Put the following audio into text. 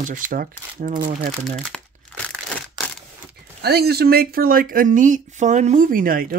Are stuck. I don't know what happened there. I think this would make for like a neat, fun movie night.